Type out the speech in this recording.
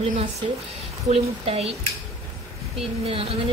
പുളിമാസ്, പുളിമുട്ടായി, പിന്നെ അങ്ങനെ.